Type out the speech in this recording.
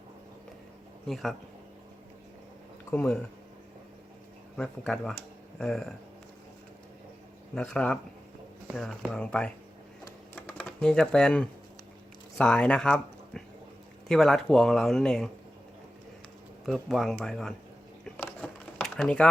นี่ครับ คู่มือ ไม่โฟกัสวะเออ นะครับ วางไป นี่จะเป็นสายนะครับ ที่ไว้รัดหัวของเรานั่นเอง ปึ๊บวางไปก่อน อันนี้ก็